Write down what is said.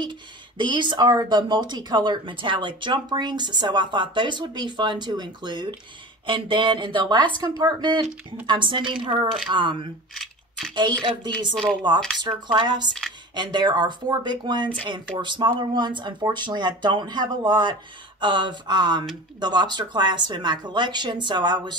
These are the multicolored metallic jump rings, so I thought those would be fun to include. And then in the last compartment, I'm sending her 8 of these little lobster clasps, and there are 4 big ones and 4 smaller ones. Unfortunately, I don't have a lot of the lobster clasp in my collection, so I was